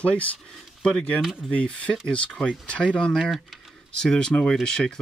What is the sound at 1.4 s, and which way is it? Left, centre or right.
Speech, centre.